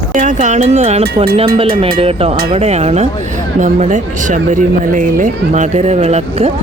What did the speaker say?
ഞാൻ കാണുന്നതാണ് പൊന്നമ്പലമേട് കേട്ടോ. അവിടെയാണ് നമ്മുടെ ശബരിമലയിലെ മകരവിളക്ക്.